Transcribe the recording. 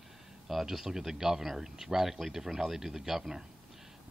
Just look at the governor. It's radically different how they do the governor.